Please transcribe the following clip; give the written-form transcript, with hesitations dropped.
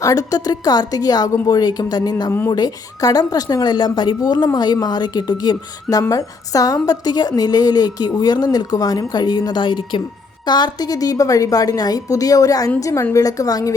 അടുത്ത തൃക്കാർത്തികയാകുമ്പോഴേക്കും തന്നെ നമ്മുടെ കടം പ്രശ്നങ്ങളെല്ലാം പരിപൂർണമായി മാറിക്കിട്ടുകയും നമ്മൾ സാമ്പത്തിക നിലയിലേക്ക് ഉയർന്നു നിൽക്കുവാനും കഴിയുന്നതായിരിക്കും. കാർത്തിക ദീപ വഴിപാടിനായി പുതിയ ഒരു 5 മൺവിളക്ക് വാങ്ങി.